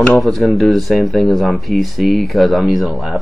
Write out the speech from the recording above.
I don't know if it's going to do the same thing as on PC because I'm using a laptop.